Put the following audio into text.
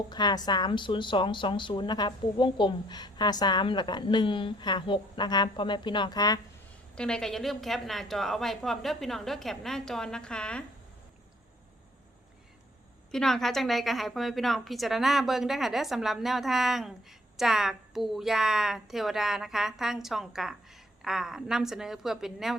653 02 20 นะคะ ปู่วงกลม 53 แล้วก็ 156 นะคะพ่อแม่พี่น้องคะ จังใดก็อย่าลืมแคปหน้าจอเอาไว้พร้อมเด้อพี่น้องเด้อ แคปหน้าจอนะคะ พี่น้องคะ จังใดก็ให้พ่อแม่พี่น้องพิจารณาเบิ่งเด้อค่ะเด้อ สำหรับแนวทางจากปู่ยาเทวดานะคะ ทางช่องกะนำเสนอเพื่อเป็นแนว